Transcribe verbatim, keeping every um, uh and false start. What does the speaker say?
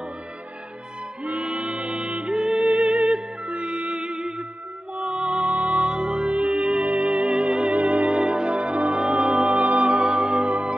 Спи ты, малышка.